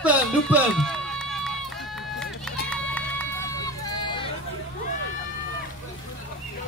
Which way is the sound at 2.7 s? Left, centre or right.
Centre.